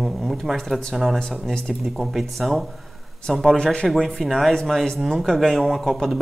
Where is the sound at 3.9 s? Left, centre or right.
Centre.